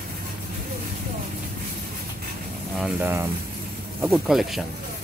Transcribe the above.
And a good collection.